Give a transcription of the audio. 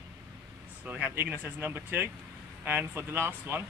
So we have Ignis as number 2, and for the last one,